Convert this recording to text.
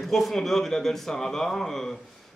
Profondeur du label Saravah.